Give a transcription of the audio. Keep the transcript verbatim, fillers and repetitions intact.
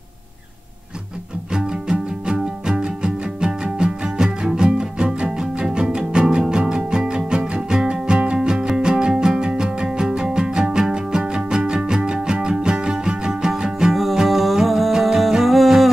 Oh.